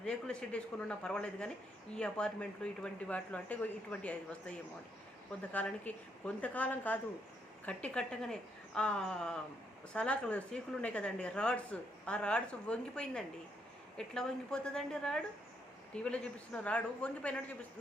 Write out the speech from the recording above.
రేకుల షెడ్ వేసుకుని ఉన్నా పర్వాలేదు, కానీ ఈ అపార్ట్మెంట్లు ఇటువంటి వాటిలో అంటే ఇటువంటి వస్తాయేమో అని. కొంతకాలానికి, కొంతకాలం కాదు, కట్టి కట్టగానే ఆ సలాకలు సీకులు ఉన్నాయి కదండి, రాడ్స్, ఆ రాడ్స్ వంగిపోయిందండి. ఎట్లా వంగిపోతుందండి రాడు? టీవీలో చూపిస్తున్న రాడు వంగిపోయినట్టు చూపిస్తున్నారు.